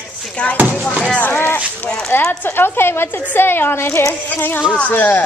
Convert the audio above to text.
That's okay. What's it say on it here? Hang on. What's that?